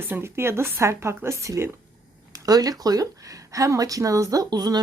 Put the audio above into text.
Kesinlikle ya da selpakla silin. Öyle koyun. Hem makinenizde uzun